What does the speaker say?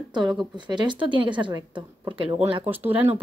Todo lo que pero esto tiene que ser recto, porque luego en la costura no.